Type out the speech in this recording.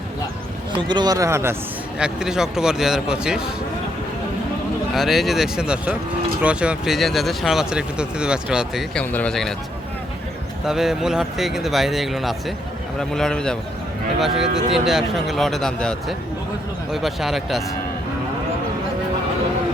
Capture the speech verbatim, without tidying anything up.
শুক্রবারের হাট আছে একত্রিশ অক্টোবর দুই হাজার পঁচিশ। আর এই যে দেখছেন দর্শক, ক্রস এবং ফ্রিজিয়ান যাদের ষাঁড় বাচ্চার একটু তথ্য দেবো আজকের বাজার থেকে কেমন দরে বেচা কিনা হচ্ছে। তবে মূল হাট থেকে কিন্তু বাইরে এগুলো আছে, আমরা মূল হাটে যাবো। এই পাশে কিন্তু তিনটে একসঙ্গে লটে দাম দেওয়া হচ্ছে, ওই পাশে আর একটা আছে।